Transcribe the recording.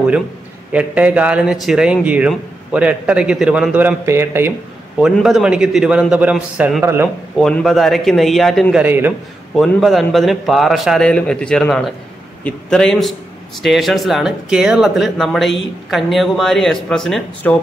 ഊരും, 8:15 ചിറയൻകീഴും, ഒരു 8:30 തിരുവനന്തപുരം പേട്ടയും, 9 മണിക്ക് തിരുവനന്തപുരം സെൻട്രലും, 9:30 നെയ്യാറ്റിൻകരയിലും, 9:50 പാറശാലയിലും എത്തിച്ചേരുന്നതാണ്. ഇത്രയും സ്റ്റേഷൻസിലാണ് കേരളത്തിൽ നമ്മുടെ ഈ കന്യാകുമാരി എക്സ്പ്രസ്സിന് സ്റ്റോപ്പ്.